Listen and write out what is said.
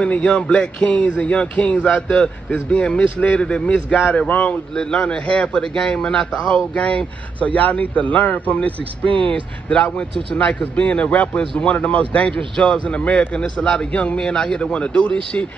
Many young black kings and young kings out there that's being misled and misguided, wrong, learning half of the game and not the whole game. So y'all need to learn from this experience that I went to tonight, because being a rapper is one of the most dangerous jobs in America, and there's a lot of young men out here that want to do this shit.